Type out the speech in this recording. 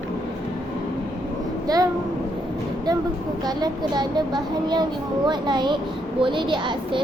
Dan berkekalan kerana bahan yang dimuat naik boleh diakses.